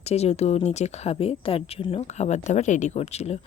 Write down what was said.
যেহেতু ও নিচে খাবে তার জন্য খাবার দাবার রেডি করছিল।